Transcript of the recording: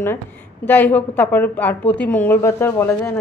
নয়। যাই হোক, তারপর আর প্রতি মঙ্গলবার তো আর বলা যায় না।